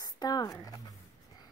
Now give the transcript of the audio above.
Star.